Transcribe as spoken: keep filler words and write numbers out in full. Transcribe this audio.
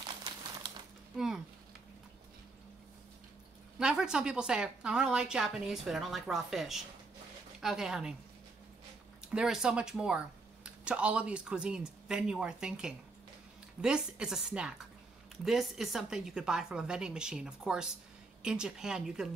Mm. Now, I've heard some people say, I don't like Japanese food. I don't like raw fish. Okay, honey. There is so much more to all of these cuisines than you are thinking. This is a snack. This is something you could buy from a vending machine. Of course, in Japan, you can